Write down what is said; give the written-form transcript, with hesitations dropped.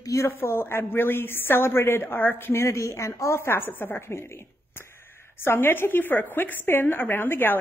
Beautiful and really celebrated our community and all facets of our community. So I'm going to take you for a quick spin around the gallery.